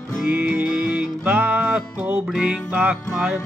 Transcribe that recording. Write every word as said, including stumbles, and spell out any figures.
Bring back, oh bring back my.